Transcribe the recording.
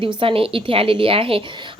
दिवसाने इथे आलेली आहे.